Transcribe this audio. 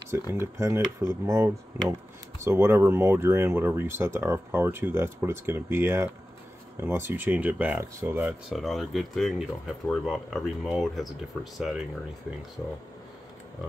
Is it independent for the mode? Nope. So whatever mode you're in, whatever you set the RF power to, that's what it's going to be at, unless you change it back. So that's another good thing. You don't have to worry about every mode has a different setting or anything. So